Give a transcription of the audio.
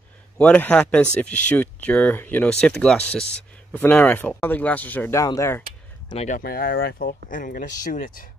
What happens if you shoot your, you know, safety glasses with an air rifle? All the glasses are down there, and I got my air rifle, and I'm gonna shoot it.